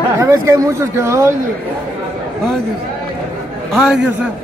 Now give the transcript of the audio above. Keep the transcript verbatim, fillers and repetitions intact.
Ya ves que hay muchos que, ay, Dios, ay, Dios, ay, Dios.